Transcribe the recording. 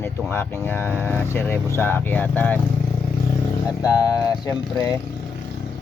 Itong aking serebo sa akyatan. At siyempre,